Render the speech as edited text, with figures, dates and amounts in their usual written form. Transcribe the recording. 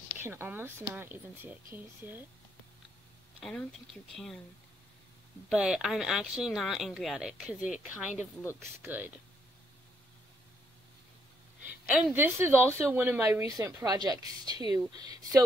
Can almost not even see it. Can you see it? I don't think you can. But I'm actually not angry at it because it kind of looks good. And this is also one of my recent projects too. So